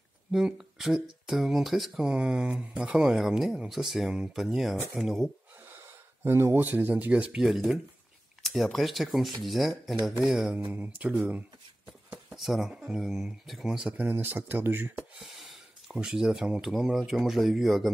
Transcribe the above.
Donc, je vais te montrer ce que ma femme avait ramené. Donc ça, c'est un panier à 1 euro. 1 euro, c'est les anti-gaspi à Lidl. Et après, je sais, comme je te disais, elle avait, tu vois, ça là, tu sais comment ça s'appelle, un extracteur de jus. Comme je te disais, la ferme autonome, là, tu vois, moi je l'avais vu à Gamm.